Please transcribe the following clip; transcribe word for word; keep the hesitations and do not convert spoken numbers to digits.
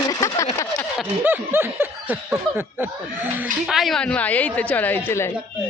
I মানু আয়, এই তো চড়াই চলে আয়।